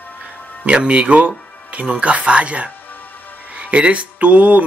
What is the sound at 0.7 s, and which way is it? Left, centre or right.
Speech, right.